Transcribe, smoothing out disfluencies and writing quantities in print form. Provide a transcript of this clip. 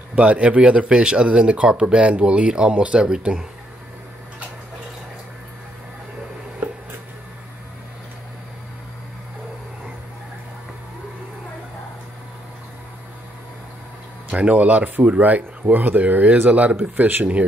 But every other fish other than the Copperband will eat almost everything. I know, a lot of food, right? Well, there is a lot of big fish in here.